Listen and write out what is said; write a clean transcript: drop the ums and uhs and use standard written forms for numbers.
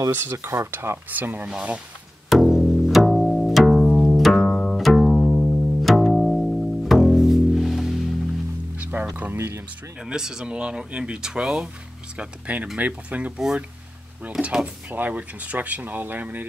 This is a carved top, similar model. Spirocore medium string. And this is a Milano MB12. It's got the painted maple fingerboard, real tough plywood construction, all laminated.